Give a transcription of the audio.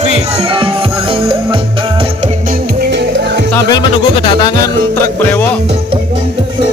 Sambil menunggu kedatangan truk brewok.